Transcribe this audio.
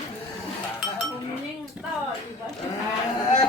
ผมยังต่ออยู่บ่